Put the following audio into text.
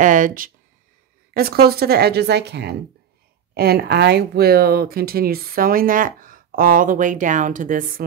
edge, as close to the edge as I can. And I will continue sewing that all the way down to this